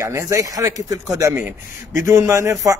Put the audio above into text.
يعني زي حركة القدمين بدون ما نرفع.